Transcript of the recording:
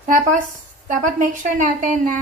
Tapos, dapat make sure natin na